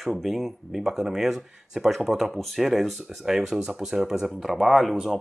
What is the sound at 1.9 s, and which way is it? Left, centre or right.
Speech, centre.